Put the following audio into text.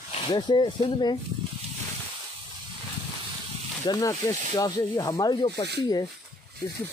वैसे सिंध में गन्ना कैश क्रॉप से ये हमारी जो पट्टी है इसकी।